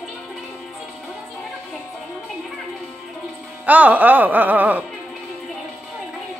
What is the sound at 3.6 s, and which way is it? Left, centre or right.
Music, right.